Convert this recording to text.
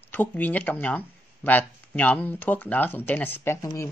Thuốc duy nhất trong nhóm và nhóm thuốc đó cũng tên là Spectinomycin.